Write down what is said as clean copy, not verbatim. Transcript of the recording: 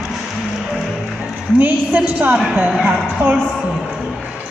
Miejsce czwarte, Hart Polski.